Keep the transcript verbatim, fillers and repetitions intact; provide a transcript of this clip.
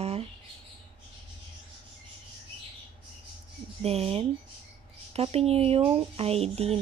Then, copy nyo yung I D.